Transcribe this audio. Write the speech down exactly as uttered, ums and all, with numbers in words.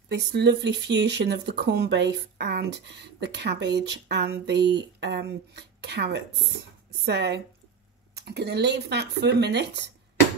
This lovely fusion of the corned beef and the cabbage and the um, carrots. So I'm gonna leave that for a minute.